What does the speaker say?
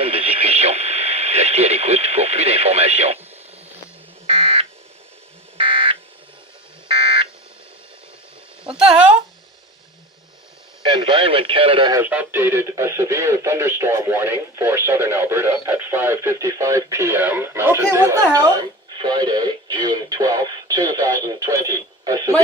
De diffusion. Restez à l'écoute pour plus d'informations. What the hell? Environment Canada has updated a severe thunderstorm warning for southern Alberta at 5:55 p.m. Mountain Okay, what the hell? Daylight Time, Friday, June 12th, 2020. A